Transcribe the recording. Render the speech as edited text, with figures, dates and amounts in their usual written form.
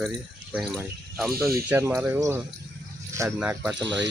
કરીએ, પછી મળીએ. આમ તો વિચાર મારો એવો આજ નાગ પાંચમ રહી.